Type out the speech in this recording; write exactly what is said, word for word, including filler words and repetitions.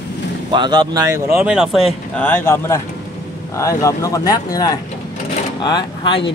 Quả gầm này của nó mới là phê. Đấy, gầm này. Đấy, gầm nó còn nét như thế này. Đấy, hai nghìn.